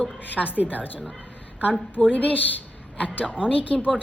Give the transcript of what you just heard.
শাস্তি দেওয়ার জন্য। কারণ পরিবেশ একটা অনেক ইম্পর্টেন্ট।